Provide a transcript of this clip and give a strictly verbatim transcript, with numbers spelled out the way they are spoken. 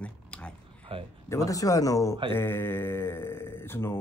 ね。はい。はい。で、私はあの、はい。えーその。